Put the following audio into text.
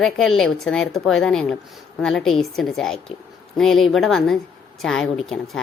അല്ലേ, ഉച്ച നേരത്ത് പോയതാണ് ഞങ്ങൾ. നല്ല ടേസ്റ്റ് ഉണ്ട് ചായക്ക്. അങ്ങനെ ഇവിടെ വന്ന് ചായ കുടിക്കണം. ചായ.